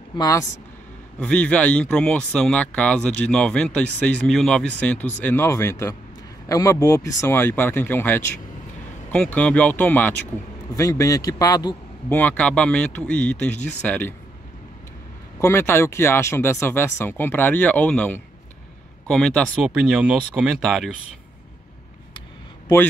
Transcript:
Mas vive aí em promoção na casa de 96.990. É uma boa opção aí para quem quer um hatch com câmbio automático. Vem bem equipado, bom acabamento e itens de série. Comenta aí o que acham dessa versão, compraria ou não? Comenta a sua opinião nos comentários. Pois